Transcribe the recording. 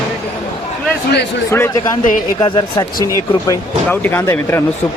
सुळेचे कांदे 1701 रुपये. गावठी कांदा आहे मित्रांनो. सुपर.